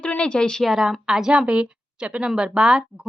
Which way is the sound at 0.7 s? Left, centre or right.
Centre.